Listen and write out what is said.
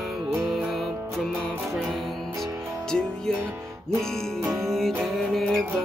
Help from my friends. Do you need anybody?